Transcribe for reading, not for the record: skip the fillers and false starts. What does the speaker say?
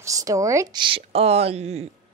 Storage on.